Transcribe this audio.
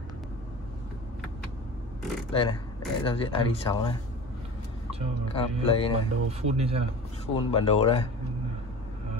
Đây này, đây, giao diện ID6 này. Cho CarPlay này. Bản đồ full đi xem nào. Full bản đồ đây.